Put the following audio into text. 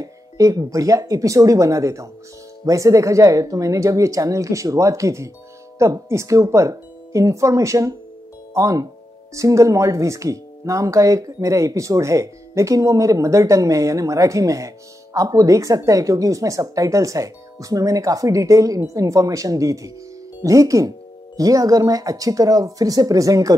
एक बढ़िया एपिसोड ही बना देता हूँ। वैसे देखा जाए तो मैंने जब ये चैनल की शुरुआत की थी तब इसके ऊपर information on single malt whisky नाम का एक मेरा एपिसोड है, लेकिन वो मेरे मदर टंग में है, यानी मराठी में है। आप वो देख सकते हैं क्योंकि उसमें सबटाइटल्स है, उसमें मैंने काफ़ी डिटेल इंफॉर्मेशन दी थी। लेकिन ये अगर मैं अच्छी तरह फिर से प्रेजेंट करूँ।